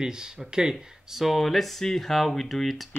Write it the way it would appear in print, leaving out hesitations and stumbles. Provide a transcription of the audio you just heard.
Okay, so let's see how we do it.